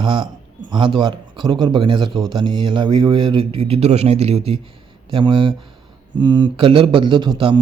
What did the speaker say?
हा महाद्वार खरोखर बघण्यासारखं होतं आणि याला वेगवेगळे विद्युत रोषणाई दिली होती, त्यामुळे कलर बदलत होता.